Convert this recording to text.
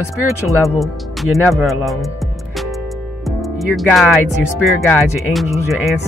A spiritual level, you're never alone. Your guides, your spirit guides, your angels, your